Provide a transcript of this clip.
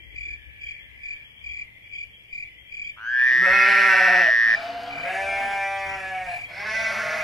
(no speech)